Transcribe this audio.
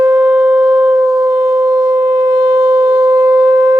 (no speech)